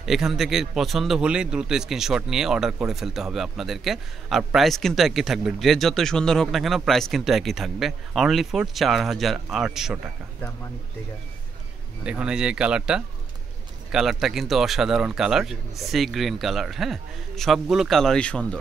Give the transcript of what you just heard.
এখান থেকে পছন্দ হলেই দ্রুত স্ক্রিনশট নিয়ে অর্ডার করে ফেলতে হবে আপনাদেরকে। আর প্রাইস কিন্তু একই থাকবে, ড্রেস যত সুন্দর হোক না কেন প্রাইস কিন্তু একই থাকবে, অনলি ফর 4800 টাকা। দেখুন এই যে কালারটা কিন্তু অসাধারণ colour, sea green colour. হ্যাঁ, সবগুলো কালারই সুন্দর।